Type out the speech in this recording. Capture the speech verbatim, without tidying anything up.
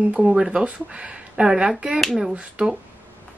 como verdoso. La verdad que me gustó.